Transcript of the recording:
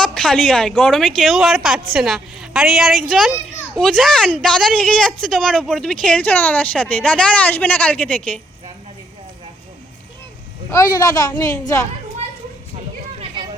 সব খালি গায়ে, গরমে কেউ আর পাচ্ছে না। আর এই আরেকজন উজান, দাদা রেগে যাচ্ছে তোমার ওপর, তুমি খেলছো না দাদার সাথে। দাদা আর আসবে না কালকে থেকে। ওই যে দাদা নে যা।